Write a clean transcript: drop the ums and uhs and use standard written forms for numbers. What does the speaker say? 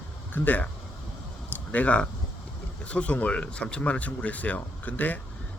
근데 내가 소송을 3천만 원 청구를 했어요. 근데